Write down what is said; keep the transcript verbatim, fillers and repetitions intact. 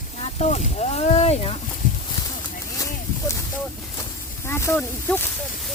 หน้าต้นเอ้ยเนาะ ต้นต้น หน้าต้นอีจุก